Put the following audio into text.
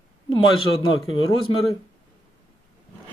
Ну, майже однакові розміри.